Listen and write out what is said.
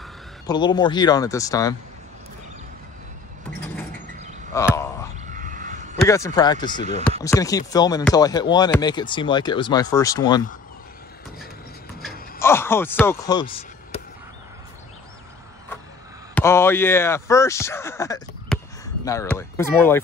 Put a little more heat on it this time. Oh, we got some practice to do. I'm just gonna keep filming until I hit one and make it seem like it was my first one. Oh, so close. Oh yeah, first shot. Not really. It was more like